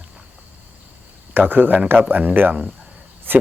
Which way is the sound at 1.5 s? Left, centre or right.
Right.